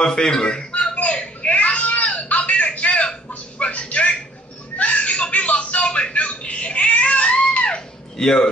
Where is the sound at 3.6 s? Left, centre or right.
Left.